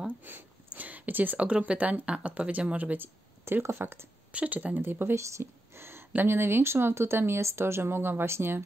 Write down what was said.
Wiecie, jest ogrom pytań, a odpowiedzią może być tylko fakt przeczytania tej powieści. Dla mnie największym atutem jest to, że mogłam właśnie